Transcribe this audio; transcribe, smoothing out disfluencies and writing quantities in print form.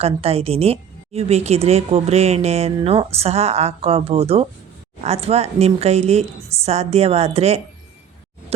ಹಾಕ್ಕೊತಾ ಇದ್ದೀನಿ. ನೀವು ಬೇಕಿದ್ದರೆ ಕೊಬ್ಬರಿ ಎಣ್ಣೆಯನ್ನು ಸಹ ಹಾಕ್ಕೋಬೋದು, ಅಥವಾ ನಿಮ್ಮ ಕೈಲಿ ಸಾಧ್ಯವಾದರೆ.